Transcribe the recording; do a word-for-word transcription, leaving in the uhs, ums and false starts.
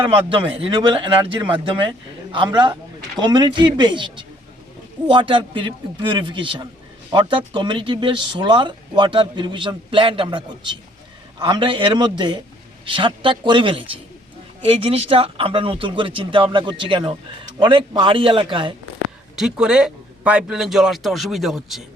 মাধ্যমে, রিনিউয়েবল এনার্জির মাধ্যমে আমরা community based water purification, অর্থাৎ community based solar water purification plant আমরা করছি। আমরা এর মধ্যে সাতটা করে ফেলেছি। এই জিনিসটা আমরা নতুন করে চিন্তা ভাবনা করছি কেন? অনেক পাহাড়ি এলাকায় ঠিক করে পাইপলাইনে জল আসতে অসুবিধা হচ্ছে।